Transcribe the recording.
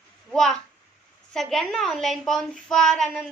वा, सगळ्यांना ऑनलाईन पाहून फार आनंद.